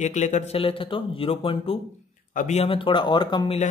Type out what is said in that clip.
एक लेकर चले थे तो 0.2, अभी हमें थोड़ा और कम मिला।